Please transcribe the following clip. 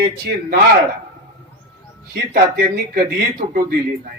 ची नाळ ही तात्यांनी कधीही तुटू दिली नाही.